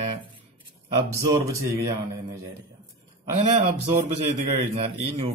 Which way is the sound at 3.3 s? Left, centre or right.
Right.